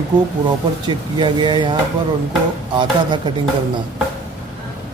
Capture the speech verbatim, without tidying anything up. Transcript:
को proper check किया गया है यहाँ पर, उनको आता था कटिंग करना।